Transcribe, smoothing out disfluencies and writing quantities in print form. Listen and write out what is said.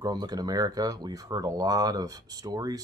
Grown Book in America, we've heard a lot of stories.